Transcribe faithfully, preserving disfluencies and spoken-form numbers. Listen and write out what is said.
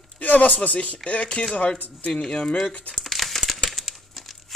Ja, was weiß ich, äh, Käse halt, den ihr mögt.